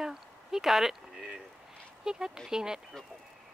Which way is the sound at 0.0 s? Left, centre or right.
Centre.